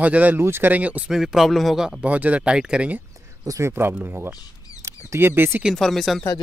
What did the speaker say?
बहुत ज़्यादा लूज करेंगे उसमें भी प्रॉब्लम होगा, बहुत ज़्यादा टाइट करेंगे उसमें भी प्रॉब्लम होगा। तो ये बेसिक इन्फॉर्मेशन था।